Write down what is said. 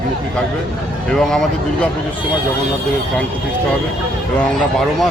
মূর্তি থাকবে এবং আমাদের দুর্গা পুজোর সময় জগন্নাথ দেবের প্রাণ প্রতিষ্ঠা হবে এবং আমরা 12 মাস।